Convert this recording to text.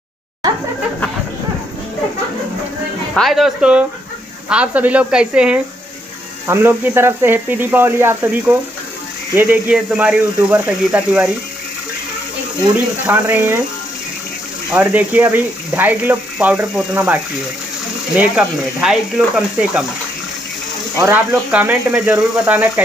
हाय दोस्तों, आप सभी लोग कैसे हैं? हम लोग की तरफ से हैप्पी दीपावली आप सभी को। ये देखिए तुम्हारी यूट्यूबर संगीता तिवारी पूड़ी छान रही हैं और देखिए अभी 2.5 किलो पाउडर पोतना बाकी है मेकअप में, 2.5 किलो कम से कम। और आप लोग कमेंट में ज़रूर बताना।